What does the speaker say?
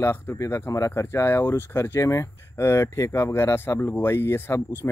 लाख रुपये तक हमारा खर्चा आया और उस खर्चे में ठेका वगैरह सब लगवाई, ये सब उसमें।